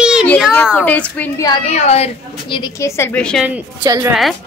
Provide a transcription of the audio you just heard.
ये देखिए footage queen भी आ गई और ये देखिए सेलिब्रेशन चल रहा है।